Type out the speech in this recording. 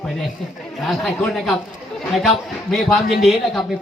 ไปเลยหลายคนนะครับ มีความยินดีนะครับมี